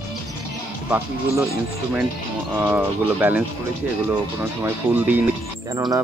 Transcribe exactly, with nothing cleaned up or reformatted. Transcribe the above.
বাকিগুলো ইনস্ট্রুমেন্ট গুলো ব্যালেন্স করেছি, এগুলো কোনো সময় ফুল দিইনি, কেননা।